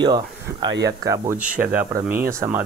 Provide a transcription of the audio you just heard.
Ó, aí acabou de chegar para mim essa madeira.